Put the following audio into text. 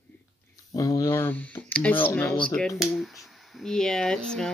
Well, we are melting it with a torch. Yeah, it smells.